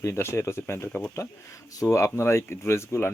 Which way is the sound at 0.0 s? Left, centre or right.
Left.